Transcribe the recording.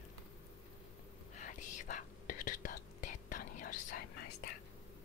ハリーはルルとテッドに寄り添いました。